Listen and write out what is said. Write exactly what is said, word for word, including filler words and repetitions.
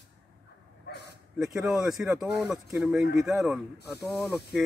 Les quiero decir a todos los que me invitaron, a todos los que